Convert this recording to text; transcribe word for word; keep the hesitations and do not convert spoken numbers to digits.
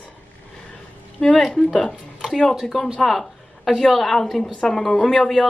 Men jag vet inte. Så jag tycker om så här att göra allting på samma gång. Om jag vill göra